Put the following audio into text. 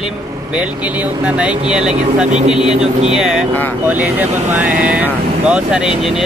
Belt के लिए उतना नहीं किए, लेकिन सभी के लिए जो किए हैं, कॉलेजें बनवाए हैं, बहुत सारे इंजीनियर।